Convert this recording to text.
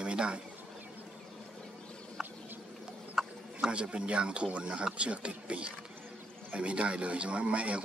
ไม่ได้ น่าจะเป็นยางโทนนะครับ เชือกติดปีก ไปไม่ได้เลยใช่ไหมไม่แอล